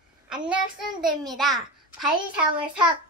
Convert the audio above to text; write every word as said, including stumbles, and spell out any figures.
안녕하십니까. 관리사무소.